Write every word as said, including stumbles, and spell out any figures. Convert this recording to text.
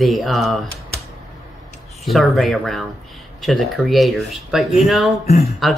The uh, survey around to the creators. But you know, I'll